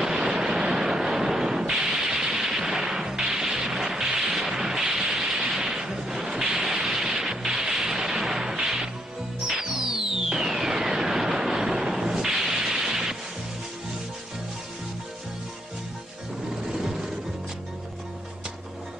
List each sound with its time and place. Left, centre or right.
0.0 s a sound: centre
9.5 s music: centre
16.6 s music: centre